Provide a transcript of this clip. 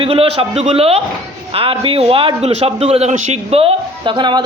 শব্দগুলো, আরবি ওয়ার্ডগুলো, শব্দগুলো যখন শিখবো তখন আমাদের।